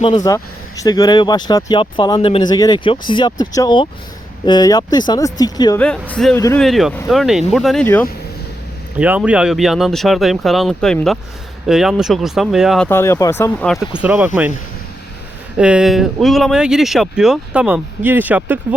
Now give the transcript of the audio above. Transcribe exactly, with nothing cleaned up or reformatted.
Yapmanıza, işte görevi başlat, yap falan demenize gerek yok. Siz yaptıkça o e, yaptıysanız tikliyor ve size ödülü veriyor. Örneğin burada ne diyor? Yağmur yağıyor bir yandan, dışarıdayım, karanlıktayım da. E, yanlış okursam veya hatalı yaparsam artık kusura bakmayın. E, uygulamaya giriş yap diyor. Tamam, giriş yaptık.